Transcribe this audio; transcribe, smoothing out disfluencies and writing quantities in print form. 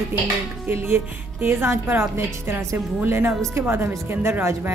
3 minute के लिए तेज़ आंच पर आपने अच्छी तरह से भून लेना। और उसके बाद हम इसके अंदर राजमा।